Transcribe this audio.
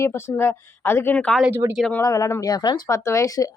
பசங்க, அதுக்குன்னு காலேஜ் படிக்கிறவங்களாம் விளாட முடியாது ஃப்ரெண்ட்ஸ். 10 வயசு.